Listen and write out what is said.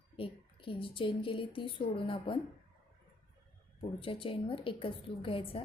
एक ही जी चेन केली ती सोडून आपण पुढच्या चेनवर एकच लूप घ्यायचा.